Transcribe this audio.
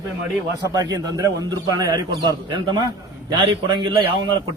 Pay ಮಾಡಿ, WhatsApp ಹಾಕಿ ಅಂತಂದ್ರೆ 1 ರೂಪಾಯಿ ಹಣ ಯಾರಿಗೆ ಕೊಡಬಾರ್ದು. ಏನಂತಮ್ಮ? ಯಾರಿಗೆ ಕೊಡಂಗಿಲ್ಲ. ಯಾವ.